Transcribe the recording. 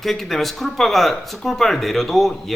그렇기 때문에 스크롤바를 내려도.